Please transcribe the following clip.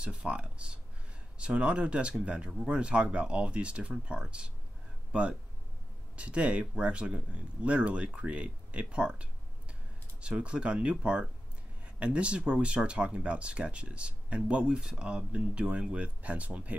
Of files. So in Autodesk Inventor, we're going to talk about all of these different parts, but today we're actually going to literally create a part. So we click on New Part, and this is where we start talking about sketches and what we've been doing with pencil and paper.